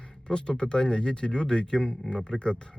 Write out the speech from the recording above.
Просто питання: є ті люди, яким, наприклад,